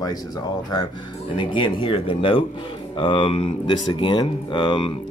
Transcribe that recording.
Devices all the time. And again, here, the note. This again.